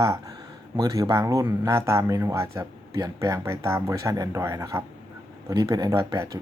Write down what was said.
มือถือบางรุ่นหน้าตาเมนูอาจจะเปลี่ยนแปลงไปตามเวอร์ชัน Android นะครับ ตัวนี้เป็น Android